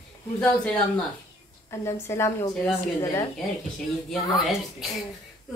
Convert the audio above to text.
Buradan selamlar. Annem selam yolluyor Selam sizlere. gönderdik herkese, izleyenler hepsine.